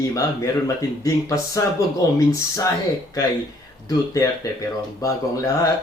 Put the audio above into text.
Lima, meron matinding pasabog o mensahe kay Duterte. Pero ang bago ang lahat,